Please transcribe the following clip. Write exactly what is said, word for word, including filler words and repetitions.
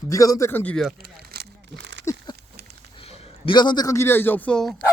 네가 선택한 길이야. 네가 선택한 길이야. 이제 없어.